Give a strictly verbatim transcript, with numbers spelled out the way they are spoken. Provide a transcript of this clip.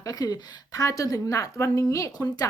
ก็คือถ้าจนถึงณวันนี้คุณจะ